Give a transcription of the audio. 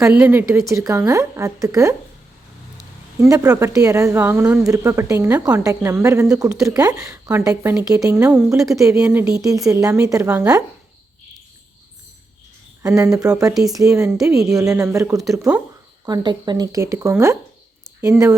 கல் நட்டு வச்சுருக்காங்க அத்துக்கு. இந்த ப்ராப்பர்ட்டி யாராவது வாங்கணும்னு விருப்பப்பட்டீங்கன்னா காண்டாக்ட் நம்பர் வந்து கொடுத்துருக்கேன். காண்டாக்ட் பண்ணி கேட்டிங்கன்னா உங்களுக்கு தேவையான டீட்டெயில்ஸ் எல்லாமே தருவாங்க. அந்தந்த ப்ராப்பர்ட்டிஸ்லேயே வந்துட்டு வீடியோவில் நம்பர் கொடுத்துருப்போம், காண்டாக்ட் பண்ணி கேட்டுக்கோங்க. எந்த ஒரு